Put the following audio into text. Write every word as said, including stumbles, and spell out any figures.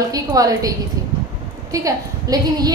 हल्की क्वालिटी की थी, ठीक है। लेकिन ये।